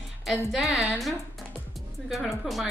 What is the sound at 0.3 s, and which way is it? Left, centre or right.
A woman's voice, centre.